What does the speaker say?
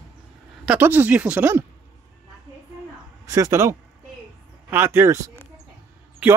Tá todos os dias funcionando? Na terça não. Sexta não? Terça. Ah, terça. Terça. Que